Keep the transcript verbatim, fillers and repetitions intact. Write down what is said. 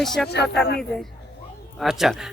ভবিষ্যৎ করতাম নিজের। আচ্ছা।